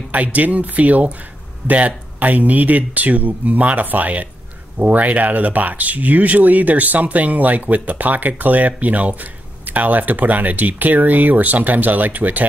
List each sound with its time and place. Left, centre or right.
0.1 s speech: right